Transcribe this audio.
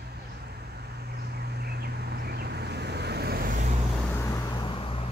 (no speech)